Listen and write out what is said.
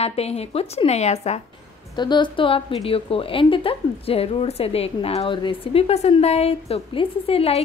बनाते हैं कुछ नया सा। तो दोस्तों आप वीडियो को एंड तक ज़रूर से देखना और रेसिपी पसंद आए तो प्लीज़ इसे लाइक।